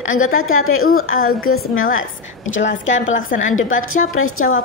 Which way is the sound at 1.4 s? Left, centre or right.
Left.